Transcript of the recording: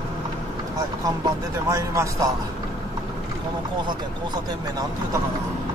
はい、看板出てまいりました。この交差点、交差点名なんて言ったかな。